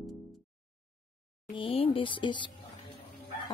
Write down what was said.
This is